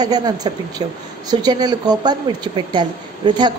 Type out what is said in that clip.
నన్ను శపించావు. సుజనులు కోపాన్ని విడిచిపెట్టాలి. వృధా.